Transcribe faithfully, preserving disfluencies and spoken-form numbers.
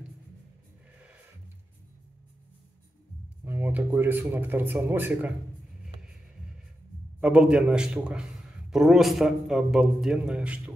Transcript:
Вот такой рисунок торца носика. Обалденная штука. Просто обалденная штука.